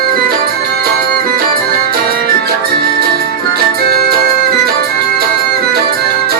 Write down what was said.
(no speech)